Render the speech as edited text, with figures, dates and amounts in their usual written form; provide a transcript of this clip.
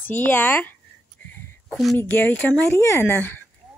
Passear com o Miguel e com a Mariana.